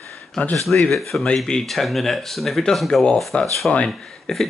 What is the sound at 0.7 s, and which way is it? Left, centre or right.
Speech, centre.